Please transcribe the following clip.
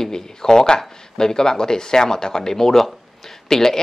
Khó cả, bởi vì các bạn có thể xem ở tài khoản demo được. Tỷ lệ.